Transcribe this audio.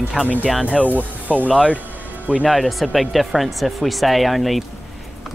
Coming downhill with a full load. We notice a big difference if we say only